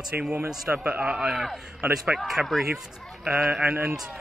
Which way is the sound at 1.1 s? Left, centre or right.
Centre.